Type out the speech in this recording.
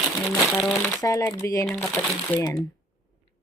May macaroni salad, bigay ng kapatid ko yan.